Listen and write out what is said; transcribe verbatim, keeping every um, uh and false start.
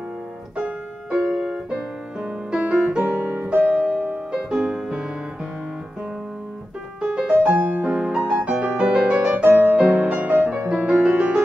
(no speech)